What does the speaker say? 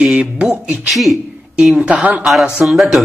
Bu iki imtahan arasında.